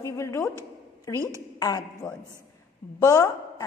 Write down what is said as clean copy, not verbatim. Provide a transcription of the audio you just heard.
We will read add words. B.